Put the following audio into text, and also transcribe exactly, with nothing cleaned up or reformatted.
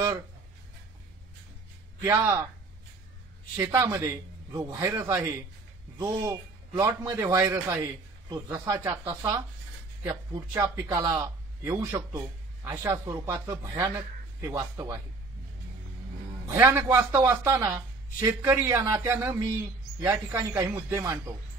तर त्या शेतामध्ये जो व्हायरस आहे, जो प्लॉटमध्ये व्हायरस आहे, तो जसाच्या तसा त्या पुढच्या पिकाला येऊ शकतो. अशा स्वरूपाचं भयानक ते वास्तव आहे. भयानक वास्तव असताना शेतकरी या नात्यानं मी या ठिकाणी काही मुद्दे मांडतो.